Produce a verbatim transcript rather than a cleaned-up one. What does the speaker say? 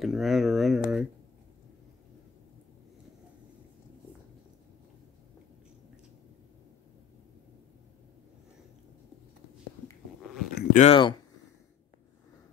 Router anyway. Yeah.